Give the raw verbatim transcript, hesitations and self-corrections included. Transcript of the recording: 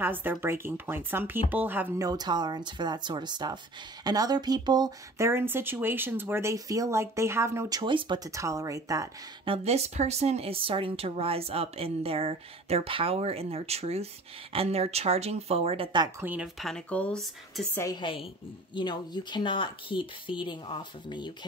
Has their breaking point. Some people have no tolerance for that sort of stuff. And other people, they're in situations where they feel like they have no choice but to tolerate that. Now, this person is starting to rise up in their, their power, in their truth, and they're charging forward at that Queen of Pentacles to say, hey, you know, you cannot keep feeding off of me. You